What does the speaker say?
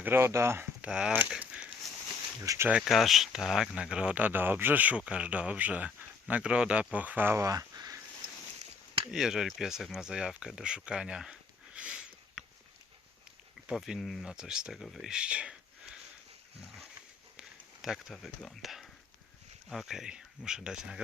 Nagroda, tak. Już czekasz, tak, nagroda, dobrze szukasz, dobrze. Nagroda, pochwała. I jeżeli piesek ma zajawkę do szukania, powinno coś z tego wyjść. No, tak to wygląda. Ok, muszę dać nagrodę.